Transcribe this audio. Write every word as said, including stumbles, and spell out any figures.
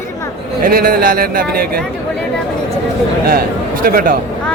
എങ്ങനെയുണ്ടായിരുന്നു ലാലേട്ടന്റെ അഭിനയമൊക്കെ? ആ, ഇഷ്ടപ്പെട്ടോ?